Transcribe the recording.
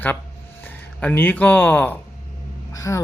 ครับ อันนี้ก็